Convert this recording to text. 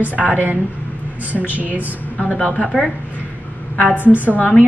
Just add in some cheese on the bell pepper. Add some salami.